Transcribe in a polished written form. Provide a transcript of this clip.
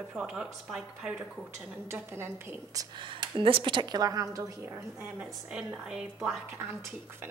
Products by powder coating and dipping in paint. In this particular handle here, it's in a black antique finish.